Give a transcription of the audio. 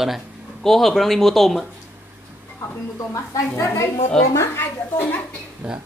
Này, cô Hợp đang đi mua tôm ạ. Hợp đi mua tôm á. Đây, đây, đây, mua tôm á, hai đĩa tôm á. Dạ.